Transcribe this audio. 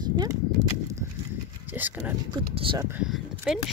Yeah. Just gonna put this up on the bench.